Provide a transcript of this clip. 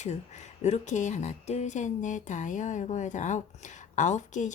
2 이렇게 하나, 둘, 셋, 넷, 다섯, 일곱, 여덟, 아홉, 아홉 개의.